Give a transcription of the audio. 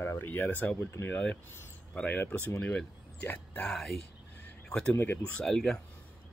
Brillar, esas oportunidades para ir al próximo nivel, ya está ahí. Es cuestión de que tú salgas.